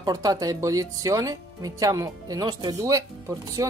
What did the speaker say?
Portata a ebollizione, mettiamo le nostre due porzioni.